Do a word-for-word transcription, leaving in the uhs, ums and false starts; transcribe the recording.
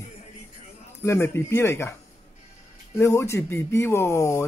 你係咪 B B 嚟㗎？你好似 B B 喎。